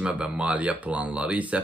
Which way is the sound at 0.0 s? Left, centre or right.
Right.